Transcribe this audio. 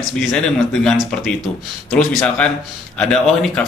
Bisnisnya dengan seperti itu. Terus misalkan ada, oh ini.